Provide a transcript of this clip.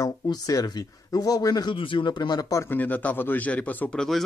O Cervi. O Valbuena reduziu na primeira parte, quando ainda estava 2-0 e passou para 2.